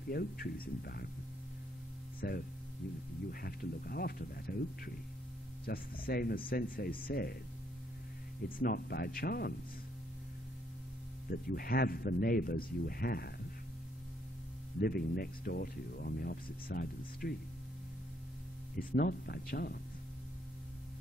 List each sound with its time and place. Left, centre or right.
0.1 s speech: left
2.1 s speech: left
8.5 s speech: left
11.2 s speech: left
14.8 s speech: left
18.8 s speech: left